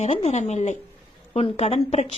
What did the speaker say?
நிரந்தரமில்லை. உன் கடன் பிரச்சனை.